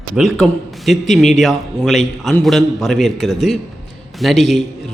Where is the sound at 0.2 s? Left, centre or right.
Centre.